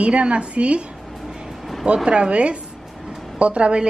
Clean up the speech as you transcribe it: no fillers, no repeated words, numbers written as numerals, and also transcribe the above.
Miran así, otra vez le